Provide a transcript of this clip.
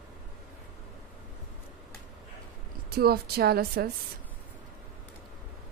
Two of Chalices.